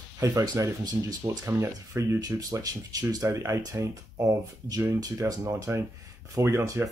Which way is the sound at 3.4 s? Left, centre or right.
Right.